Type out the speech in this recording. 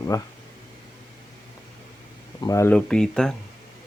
Diba? Malupitan.